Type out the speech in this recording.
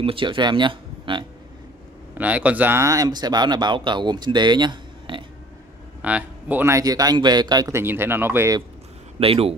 1 triệu cho em nhá. Đấy. Đấy, còn giá em sẽ báo là báo cả gồm chân đế nhá. Đấy. Đấy. Bộ này thì các anh về các anh có thể nhìn thấy là nó về đầy đủ.